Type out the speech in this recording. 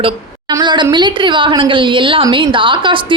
நம்மளோட மிலிட்ரி வாகனங்கள் எல்லாமே இந்த ஆகாஷ்தீப்.